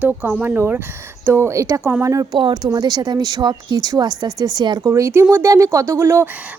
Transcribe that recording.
কমানোর। তো এটা কমানোর পর তোমাদের সাথে আমি সব কিছু আস্তে আস্তে শেয়ার করবো। ইতিমধ্যে আমি কতগুলো